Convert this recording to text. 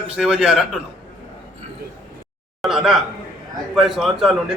సేవ చేయాలంటున్నాం. అన్నా 30 సంవత్సరాల నుండి.